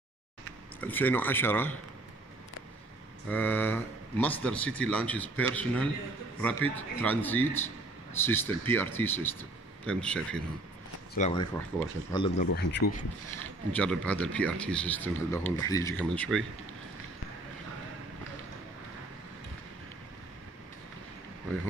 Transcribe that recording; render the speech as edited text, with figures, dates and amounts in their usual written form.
2010 Masdar City launches personal rapid transit system، PRT system، زي ما أنتم شايفين هون. السلام عليكم ورحمة الله وبركاته. هلا بدنا نروح نشوف نجرب هذا ال PRT system. هلا هون رح يجي كمان شوي. هاي.